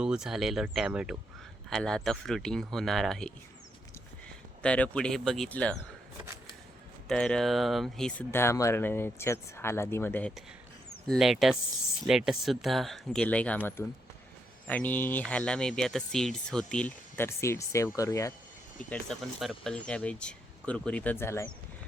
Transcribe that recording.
झालेलं टॅमॅटो, ह्याला आता फ्रुटिंग होणार आहे. तर पुढे बघितलं तर ही सुद्धा मरण्याच्याच हालादीमध्ये आहेत. लेटससुद्धा गेलं आहे कामातून आणि ह्याला मे बी आता सीड्स होतील, तर सीड्स सेव्ह करूयात. इकडचा पण पर्पल कॅबेज कुरकुरीतच झाला आहे.